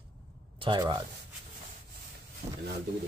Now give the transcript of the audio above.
Tie rod. And I'll do the